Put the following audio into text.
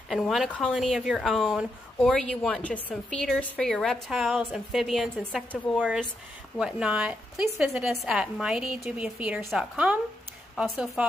and want a colony of your own, or you want just some feeders for your reptiles, amphibians, insectivores, whatnot, please visit us at mightydubiafeeders.com. Also